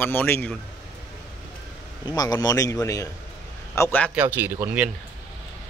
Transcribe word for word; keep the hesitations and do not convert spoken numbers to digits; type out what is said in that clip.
Con morning luôn. Đúng bằng con morning luôn này. Ốc ác keo chỉ thì còn nguyên.